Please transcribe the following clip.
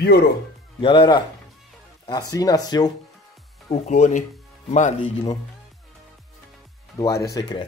Piorou. Galera, assim nasceu o clone maligno do Área Secreta.